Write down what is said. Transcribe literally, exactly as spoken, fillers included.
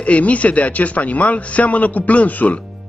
Emise de acest animal seamănă cu plânsul.